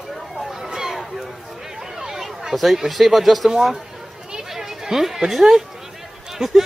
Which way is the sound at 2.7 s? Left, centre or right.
Centre.